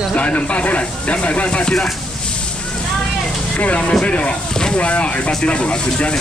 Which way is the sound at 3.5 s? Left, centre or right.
Left.